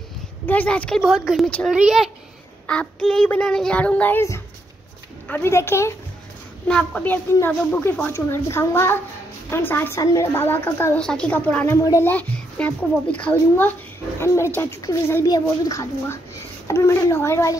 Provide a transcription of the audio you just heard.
Guys आजकल बहुत गर्मी चल रही है, आपके लिए ही बनाने जा रहा हूँ गाइस। अभी देखें, मैं आपको अभी अपनी दादा अब्बू की फॉर्चूनर दिखाऊंगा एंड साथ साथ मेरे बाबा का कावासाकी का पुराना मॉडल है, मैं आपको वो भी दिखा दूंगा। एंड मेरे चाचू की विजल भी है, वो भी दिखा दूंगा। अभी मेरे लाहौर वाले।